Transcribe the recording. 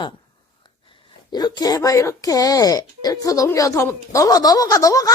이렇게 해봐, 이렇게. 이렇게 더 넘겨, 더, 넘어가, 넘어가.